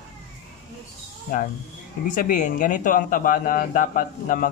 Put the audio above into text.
Yan. Ibig sabihin, ganito ang taba na dapat na.